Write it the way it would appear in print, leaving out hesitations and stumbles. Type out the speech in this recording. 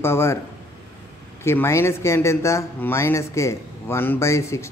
Power k minus k అంటే ఎంత? Minus k 1 by 6.